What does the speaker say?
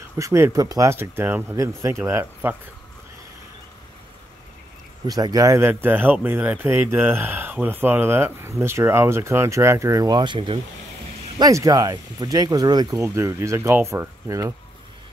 Wish we had put plastic down. I didn't think of that. Fuck. Wish that guy that helped me that I paid would have thought of that. Mr. I was a contractor in Washington. Nice guy. But Jake was a really cool dude. He's a golfer, you know.